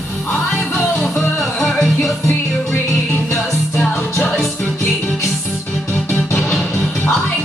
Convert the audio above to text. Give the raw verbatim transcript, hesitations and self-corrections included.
I've overheard your theory, nostalgia is for geeks. I